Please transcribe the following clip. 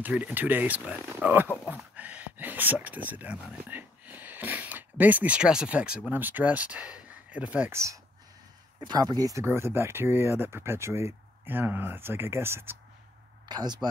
In 2 days, but oh, it sucks to sit down on it. Basically, stress affects it. When I'm stressed, it affects. It propagates the growth of bacteria that perpetuate. I don't know. It's like, I guess it's caused by.